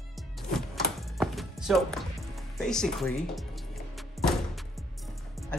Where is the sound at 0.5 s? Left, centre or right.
Centre.